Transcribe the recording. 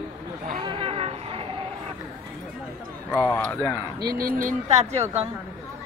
哦，这样。恁大舅讲。